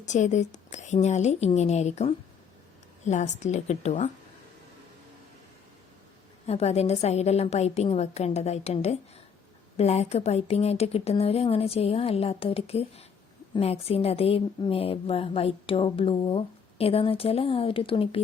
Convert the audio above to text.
ചെയ്ത് കഴിഞ്ഞാൽ ഇങ്ങനെയായിരിക്കും ലാസ്റ്റിൽ കിട്ടുക. അപ്പോൾ അതിന്റെ സൈഡെല്ലാം പൈപ്പിംഗ് വെക്കേണ്ടതായിട്ടുണ്ട്. ബ്ലാക്ക് പൈപ്പിംഗ് ആയിട്ട് കിട്ടുന്നവർ അങ്ങനെ ചെയ്യുക, അല്ലാത്തവർക്ക് മാക്സിന്റെ അതേ വൈറ്റോ ബ്ലൂവോ ഏതാണെന്ന് വെച്ചാൽ ആ ഒരു തുണി.